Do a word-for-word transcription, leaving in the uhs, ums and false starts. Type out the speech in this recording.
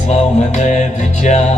Звав мене дитя.